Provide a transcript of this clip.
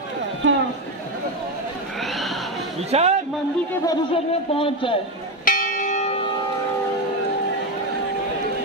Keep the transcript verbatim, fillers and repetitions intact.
हाँ, मंदिर के परिसर में पहुंच जाए।